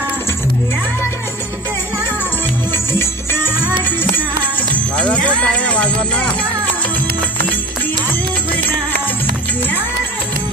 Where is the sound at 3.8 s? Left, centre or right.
Left.